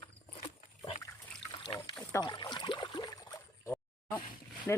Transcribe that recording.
ไปต่อ ไปต่อ